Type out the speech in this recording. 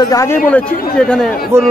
আগেই বলেছি যে এখানে গরুর।